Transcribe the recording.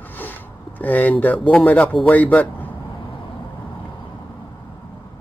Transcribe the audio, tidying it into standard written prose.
And warm it up a wee bit.